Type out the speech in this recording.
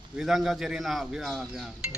విధంగా జరిగిన.